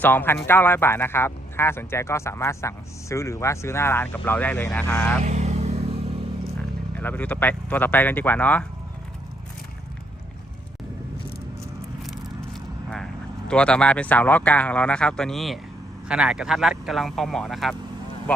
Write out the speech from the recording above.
2,900 บาทนะครับ ถ้าสนใจก็สามารถสั่งซื้อหรือว่าซื้อหน้าร้านกับเราได้เลยนะครับ เดี๋ยวเราไปดูตัวต่อไปกันดีกว่าเนาะ ตัวต่อมาเป็นสามล้อกลางของเรานะครับ ตัวนี้ขนาดกระทัดรัดกำลังพอเหมาะนะครับ